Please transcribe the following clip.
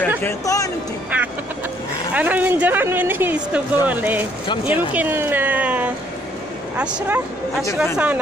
شيطان انت. أنا من زمان من ستوكهولم. إيه. كم سنة؟ يمكن 10 سنة.